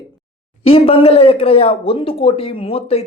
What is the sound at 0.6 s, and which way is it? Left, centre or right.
Speech, left.